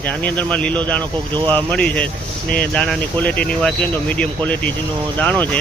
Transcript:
આની અંદરમાં લીલો દાણો કોક જોવા મળ્યું છે ને દાણાની ક્વોલિટીની વાત કરીએ તો મીડિયમ ક્વોલિટીનો દાણો છે.